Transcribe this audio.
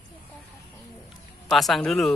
Pasang dulu.